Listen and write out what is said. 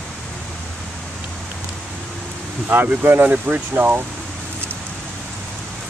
Alright, we're going on the bridge now.